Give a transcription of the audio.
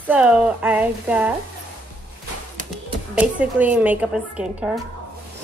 So I got basically makeup and skincare.